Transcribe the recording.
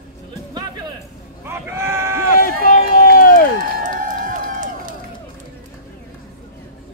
Salute Populace! Yay, fighters!